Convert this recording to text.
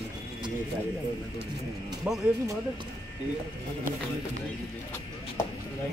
बम एक ही बात है।